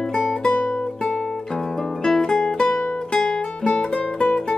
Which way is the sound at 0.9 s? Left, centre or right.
Centre.